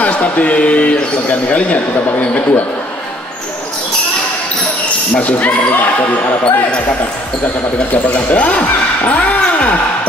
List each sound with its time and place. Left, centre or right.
0.0 s speech: left
5.1 s speech: left
6.4 s speech: centre